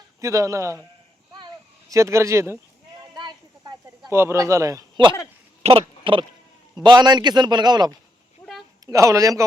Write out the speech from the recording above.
तिथं ना शेतकऱ्याची येत कोपरा झालाय. वा ठर ठर बाण आणि किसन पण गावला गावला नेमका.